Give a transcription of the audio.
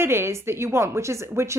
It is that you want, which is